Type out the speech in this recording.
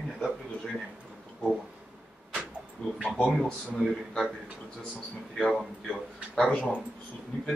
Да, приложение к протоколу. Ознакомился наверняка перед процессом с материалами дела. Также он суд не